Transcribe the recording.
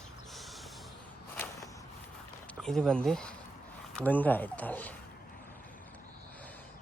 இது வந்து வெங்காயத்தாள்.